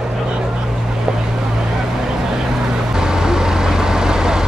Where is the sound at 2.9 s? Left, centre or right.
Right.